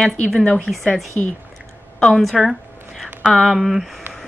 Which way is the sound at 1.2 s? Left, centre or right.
Centre.